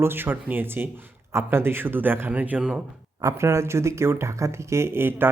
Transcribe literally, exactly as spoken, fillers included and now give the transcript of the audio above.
Close shot নিয়েছি আপনাদের শুধু দেখানোর জন্য। আপনারা যদি কেউ ঢাকা থেকে এই।